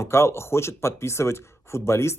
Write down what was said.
Амкал хочет подписывать футболиста.